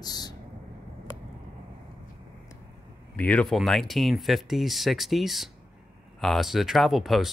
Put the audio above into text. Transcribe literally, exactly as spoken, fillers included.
Beautiful nineteen fifties, sixties. Uh, so the travel post.